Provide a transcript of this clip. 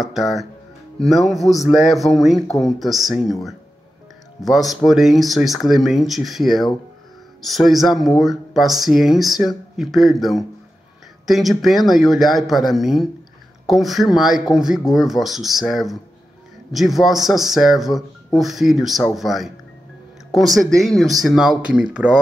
Matar, não vos levam em conta, Senhor. Vós, porém, sois clemente e fiel, sois amor, paciência e perdão. Tende pena e olhai para mim, confirmai com vigor vosso servo. De vossa serva o filho salvai. Concedei-me um sinal que me prove.